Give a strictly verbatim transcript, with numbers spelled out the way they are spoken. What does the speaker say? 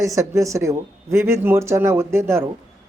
સભ્યશ્રીઓ, વિવિધ મોરચાના હોદ્દેદારો.